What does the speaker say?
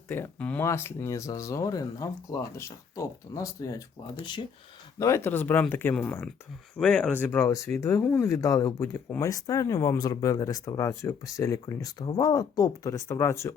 Масляні зазори на вкладишах. Тобто, у нас стоять вкладиші. Давайте розберемо такий момент. Ви розібрали свій двигун, віддали в будь-яку майстерню, вам зробили реставрацію постелі колінчастого вала, тобто реставрацію.